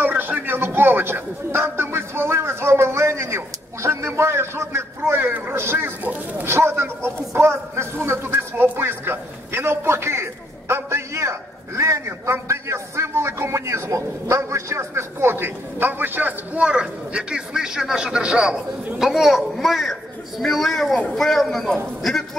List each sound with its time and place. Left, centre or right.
0.0 s speech: right
6.4 s a man's voice: right
17.1 s a man's voice: centre